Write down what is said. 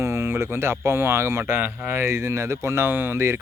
உங்களுக்கு வந்து அப்பாவும் ஆக மாட்டேன், இது என்னது பொண்ணாவும் வந்து இருக்க.